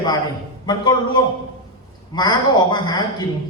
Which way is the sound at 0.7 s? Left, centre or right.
Centre.